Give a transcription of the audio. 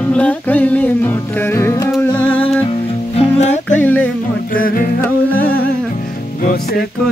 कहिले मोटर आउला, हुम्ला कहिले मोटर आउला, बसेको।